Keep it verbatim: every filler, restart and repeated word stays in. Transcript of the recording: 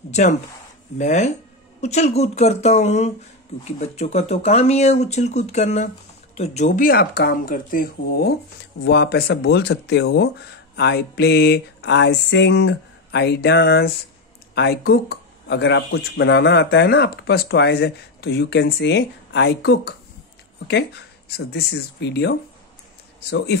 Jump, मैं उछल कूद करता हूँ, क्योंकि बच्चों का तो काम ही है उछल कूद करना। तो जो भी आप काम करते हो वो आप ऐसा बोल सकते हो, I play, I sing, I dance, I cook. अगर आप कुछ बनाना आता है ना, आपके पास टॉयज है, तो you can say I cook. Okay, so this is video. So if